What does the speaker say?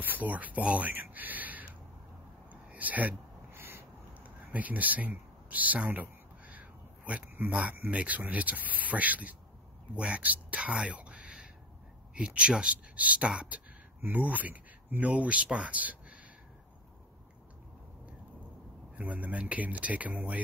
Floor falling and his head making the same sound a wet mop makes when it hits a freshly waxed tile. He just stopped moving. No response. And when the men came to take him away,